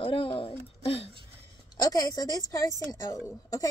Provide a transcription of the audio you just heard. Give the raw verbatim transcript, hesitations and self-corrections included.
Hold on. Okay, so this person, oh, okay.